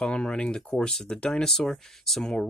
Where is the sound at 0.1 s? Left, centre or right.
Left; by 2.5 s centre.